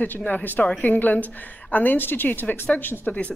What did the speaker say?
And now Historic England, and the Institute of Extension Studies at